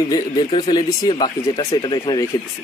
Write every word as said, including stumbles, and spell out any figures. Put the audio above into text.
বের করে ফেলে দিছি, বাকি যেটা আছে এটা এখানে রেখে দিছি।